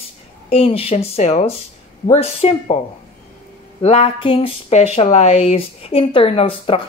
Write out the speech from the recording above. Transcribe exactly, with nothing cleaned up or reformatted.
Ancient cells were simple, lacking specialized internal structures.